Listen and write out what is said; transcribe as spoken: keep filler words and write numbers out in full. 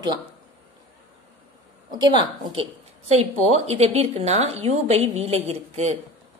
ஓகேவா? Okay. So இப்போ இது எப்படி இருக்குன்னா you by வில இருக்கு.